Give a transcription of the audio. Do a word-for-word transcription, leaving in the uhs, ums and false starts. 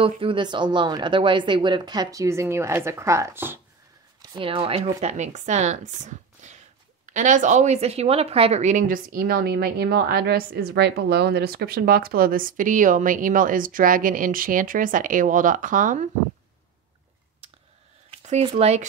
Go through this alone. Otherwise, they would have kept using you as a crutch. You know, I hope that makes sense. And as always, if you want a private reading, just email me. My email address is right below in the description box below this video. My email is dragon enchantress at A O L dot com. Please like,